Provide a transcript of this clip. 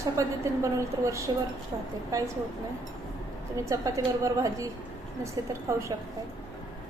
अशा पद्धतीने बनवलं तर वर्षभर राहते, काहीच होत नाही. तुम्ही चपातीबरोबर भाजी नसते तर खाऊ शकता.